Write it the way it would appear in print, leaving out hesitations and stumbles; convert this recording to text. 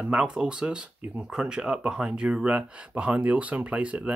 Mouth ulcers, you can crunch it up behind the ulcer and place it there.